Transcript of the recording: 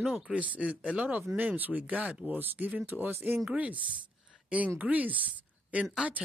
No, Chris, a lot of names we got was given to us in Greece. In Greece, in Athens.